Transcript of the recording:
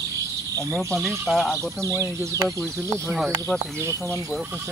অম্ৰপালি। তাৰ আগতে মই এইকেইজোপা কৰিছিলোঁ, ধৰক এইকেইজোপা 3 বছৰমান বয়স হৈছে।